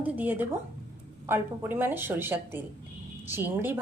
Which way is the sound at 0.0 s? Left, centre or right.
Centre.